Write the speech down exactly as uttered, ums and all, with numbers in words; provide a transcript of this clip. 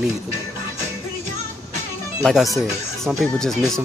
Like I said, some people just misinformed.